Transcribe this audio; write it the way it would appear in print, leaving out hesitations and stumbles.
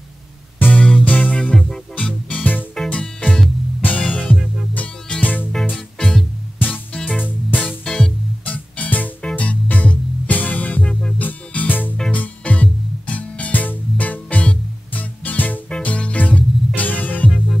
(no speech)